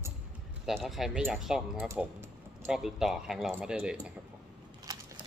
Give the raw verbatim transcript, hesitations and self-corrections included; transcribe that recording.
แต่ถ้าใครไม่อยากซ่อมนะครับผมก็ติดต่อทางเรามาได้เลยนะครับผม